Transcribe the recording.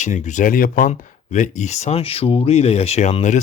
İşini güzel yapan ve ihsan şuuru ile yaşayanları.